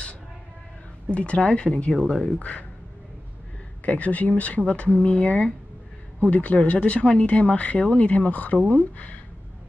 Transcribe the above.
Die trui vind ik heel leuk. Kijk, zo zie je misschien wat meer hoe de kleur is. Het is zeg maar niet helemaal geel, niet helemaal groen.